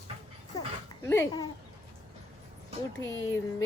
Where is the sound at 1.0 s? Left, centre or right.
Centre.